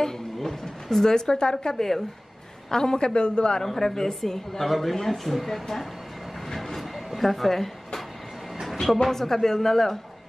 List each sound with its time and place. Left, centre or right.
0.4 s a woman's voice: centre; by 3.6 s left
3.6 s a woman's voice: centre
6.5 s vehicle: centre
7.2 s a woman's voice: centre